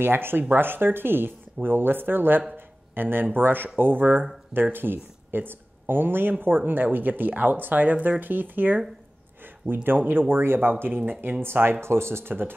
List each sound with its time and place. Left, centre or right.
0.0 s speech: right
2.5 s a sound: right
3.3 s speech: right
9.8 s speech: right
11.8 s speech: right